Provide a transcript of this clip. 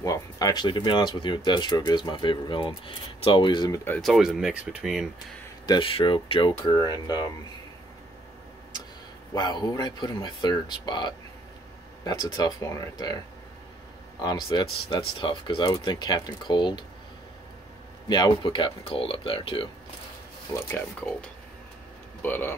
Well, actually, to be honest with you, Deathstroke is my favorite villain. It's always a mix between Deathstroke, Joker, and wow, who would I put in my third spot? That's a tough one right there. Honestly, that's tough because I would think Captain Cold. Yeah, I would put Captain Cold up there too. I love Captain Cold. But